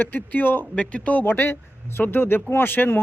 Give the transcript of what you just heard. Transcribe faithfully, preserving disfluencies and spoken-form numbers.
ব্যক্তিত্ব ব্যক্তিত্বও বটে শ্রদ্ধেয় দেবকুমার সেন।